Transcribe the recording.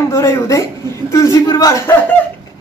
दोहोरै हुँदै तुलसीपुरबाट।